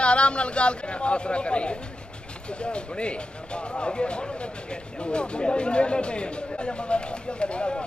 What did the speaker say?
آرام نال ڳالھ۔ آسرا کرے۔ سݨی۔